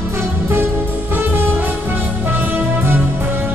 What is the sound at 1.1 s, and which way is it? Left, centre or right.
Music, right.